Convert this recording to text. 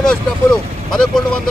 డబ్బులు 1100.